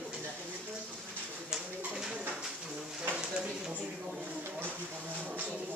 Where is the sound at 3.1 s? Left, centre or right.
Right.